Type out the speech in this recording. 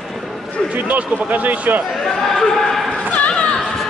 Чуть ножку покажи еще.